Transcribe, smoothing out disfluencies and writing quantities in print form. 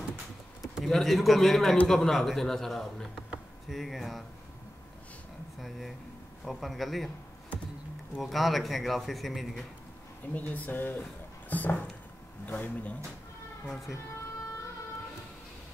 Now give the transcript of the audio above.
यार इनको main menu का बना के देना सारा आपने। ठीक है यार। अच्छा ये ओपन कर लिया। वो कहाँ रखे हैं ग्राफिक्स इमेज के? इमेजेस ड्राइव में जाएं। कौन सी?